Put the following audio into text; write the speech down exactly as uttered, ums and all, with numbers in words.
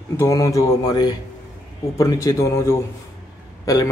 दोनों जो हमारे ऊपर नीचे दोनों जो एलिमेंट।